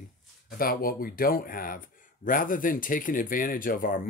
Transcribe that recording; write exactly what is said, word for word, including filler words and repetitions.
about what we don't have rather than taking advantage of our